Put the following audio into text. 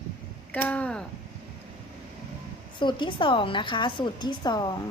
ก็ สูตรที่2นะคะ สูตรที่2